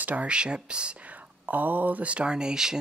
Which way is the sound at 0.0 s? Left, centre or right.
Right.